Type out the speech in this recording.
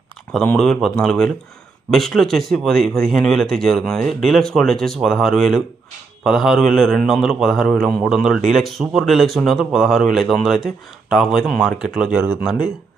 13,000, 14,000. బెస్ట్లు వచ్చేసి 15,000 అయితే జరుగుతుంది. డీలక్స్ క్వాలిటీ వచ్చేసి 16,000, 16,200, 16,300. Deluxe, super deluxe ఉండే మాత్రం 16,500 అయితే టాప్ అయితే మార్కెట్లో జరుగుతుందండి.